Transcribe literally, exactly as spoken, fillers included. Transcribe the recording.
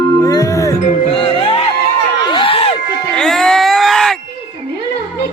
ఈ సమయంలో.